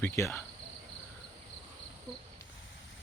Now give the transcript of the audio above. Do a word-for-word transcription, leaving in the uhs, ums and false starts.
പ്പിക്കുക.